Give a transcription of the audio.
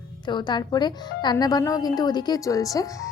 তো তারপরে রান্নাবান্নাও কিন্তু ওদিকে চলছে।